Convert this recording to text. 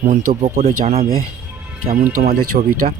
মন্তব্য করে জানাবে কেমন তোমাদের ছবিটা।